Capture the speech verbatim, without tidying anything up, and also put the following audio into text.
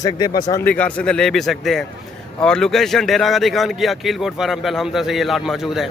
सकते हैं, पसंद भी कर सकते हैं, ले भी सकते हैं। और लोकेशन डेरा गाजी खान की अकील गोट फार्म पे अल्हम्दुलिल्लाह से ये लाट मौजूद है।